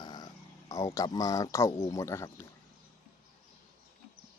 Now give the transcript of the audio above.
เอากลับมาเข้าอู่หมดนะครับ